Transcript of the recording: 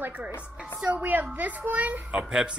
Liquors. So we have this one. A Pepsi.